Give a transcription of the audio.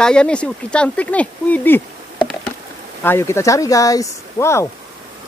Kayak nih si Uki cantik nih. Widih. Ayo kita cari guys. Wow.